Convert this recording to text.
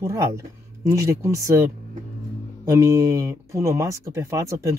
Natural. Nici de cum să îmi pun o mască pe față pentru